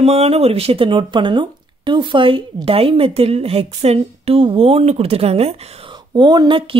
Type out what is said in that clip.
முக்கியமான ஒரு விஷயத்தை நோட் பண்ணணும். 2,5 டைமெத்தில் ஹெக்சன் 2 ஓன்னு கொடுத்துருக்காங்க. ஓன்னா.